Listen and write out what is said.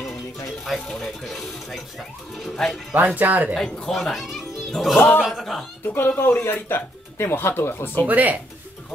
お願い。はい、俺来る。はい、来た。はい。ワンチャンあるで。はい、来ない。ドカドカ。ドカドカ俺やりたい。でもハトが欲しい。ここで。